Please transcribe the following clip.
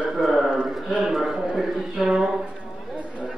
Cette huitième compétition.